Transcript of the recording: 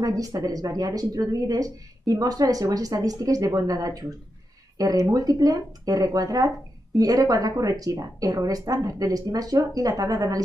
Una llista de les variables introduïdes i mostra les següents estadístiques de bondat d'ajust: R múltiple, R quadrat i R quadrat corregida, error estàndard de l'estimació i la taula d'anàlisi.